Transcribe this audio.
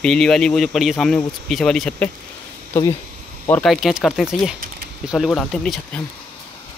पीली वाली वो जो पड़ी है सामने, वो पीछे वाली छत पे। तो अभी और काइट कैच करते हैं, सही है। इस वाले को डालते हैं अपनी छत पे हम।